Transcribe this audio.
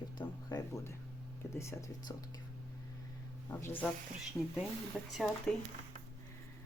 Там хай буде 50%. А вже завтрашній день, 20-й.